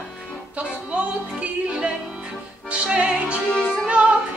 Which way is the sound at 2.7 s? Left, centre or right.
Right.